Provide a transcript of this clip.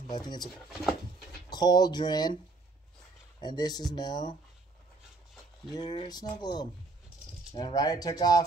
But I think it's a cauldron. And this is now your snow globe. And Riot took off.